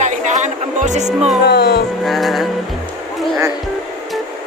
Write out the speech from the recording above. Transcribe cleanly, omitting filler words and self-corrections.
Hinahanap ang boses mo. Oo. Ah.